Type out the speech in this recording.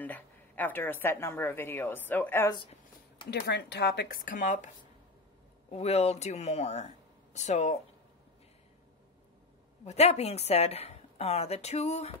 After a set number of videos. So as different topics come up, we'll do more. So with that being said, the two